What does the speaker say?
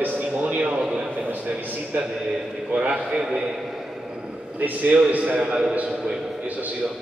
Testimonio durante nuestra visita de coraje, de deseo de estar al lado de su pueblo. Y eso ha sido.